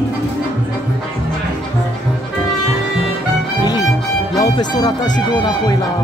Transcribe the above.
Ili, ia-o pe sora ta și du-o înapoi la